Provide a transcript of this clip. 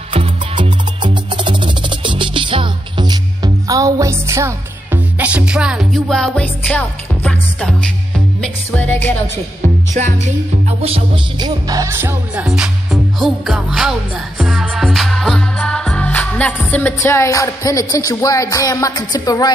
Talking, always talking. That's your problem, you always talking. Rockstar, mixed with a ghetto chick. Try me, I wish you would show us. Who gon' hold us? Not the cemetery or the penitentiary, damn, my contemporary.